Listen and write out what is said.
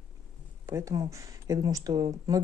Поэтому я думаю, что многие